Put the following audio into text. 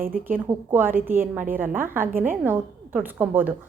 ಇದಕ್ಕೇನು ಹುಕ್ಕು ಆ ರೀತಿ ಏನು ಮಾಡಿರಲ್ಲ, ಹಾಗೆಯೇ ನಾವು ತೊಡ್ಸ್ಕೊಬೋದು.